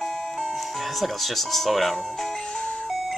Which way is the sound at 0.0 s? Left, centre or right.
Centre.